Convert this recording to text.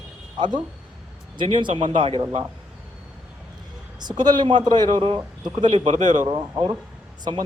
ಅದು ಜೆನ್ಯೂನ್ ಸಂಬಂಧ ಆಗಿರಲ್ಲ. ಸುಖದಲ್ಲಿ ಮಾತ್ರ ಇರೋರು, ದುಃಖದಲ್ಲಿ ಬರದೇ ಇರೋರು, ಅವರು ಸಂಬಂಧ.